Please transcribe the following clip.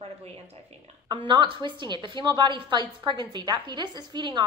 Incredibly anti-female. I'm not twisting it. The female body fights pregnancy. That fetus is feeding off